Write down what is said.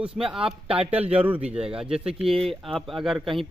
उसमें आप टाइटल जरूर दीजिएगा। जैसे कि आप अगर कहीं।